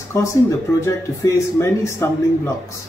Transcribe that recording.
Causing the project to face many stumbling blocks.